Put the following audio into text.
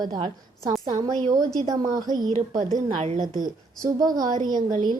சமயோஜிதமாக இருப்பது நல்லது. சுபகாரியங்களில்.